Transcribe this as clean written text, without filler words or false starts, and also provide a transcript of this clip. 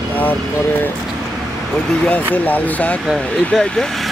তারপরে ওইদিকে আছে লাল শাক। হ্যাঁ, এটা এটা।